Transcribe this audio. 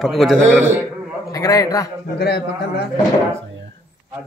పక్కకు వచ్చే శంకరయ్య.